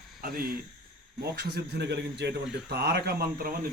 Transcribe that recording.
అది మోక్షసిద్ధిని కలిగించేటువంటి తారక మంత్రం అని.